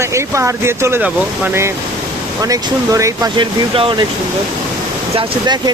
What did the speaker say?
এই পাহাড় দিয়ে চলে যাব, মানে অনেক সুন্দর, এই পাশের ভিউটাও অনেক সুন্দর। জাস্ট দেখেন।